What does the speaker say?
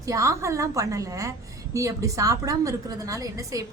தியாகம்லாம் பண்ணலை, நீ அப்படி சாப்பிடாம இருக்கிறதுனால என்ன செய்ய